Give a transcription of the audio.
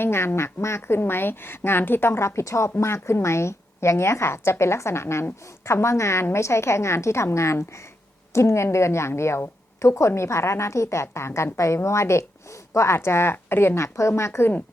งานหนักมากขึ้นไหม งานที่ต้องรับผิดชอบมากขึ้นไหม อย่างเงี้ยค่ะ จะเป็นลักษณะนั้นคำว่างานไม่ใช่แค่งานที่ทำงาน กินเงินเดือนอย่างเดียว ทุกคนมีภาระหน้าที่แตกต่างกันไปไม่ว่าเด็กก็อาจจะเรียนหนักเพิ่มมากขึ้น